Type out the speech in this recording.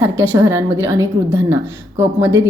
सारख्या शहरांमधील अनेक वृद्धांना कपमध्ये.